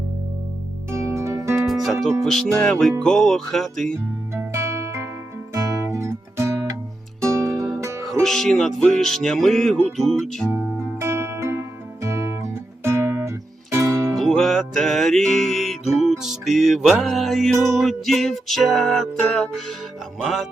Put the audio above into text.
Садок вишневий коло хати, хрущі над вишнями гудуть, плугатарі йдуть, співають дівчата, а мати.